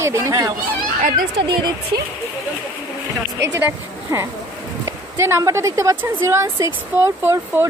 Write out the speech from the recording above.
দিয়ে দিই নাকি? অ্যাড্রেসটা দিয়ে দিচ্ছি। এই যে দেখ, হ্যাঁ, যে নাম্বারটা দেখতে পাচ্ছেন 01644।